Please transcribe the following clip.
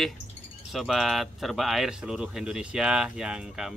Sobat Serba Air seluruh Indonesia yang kami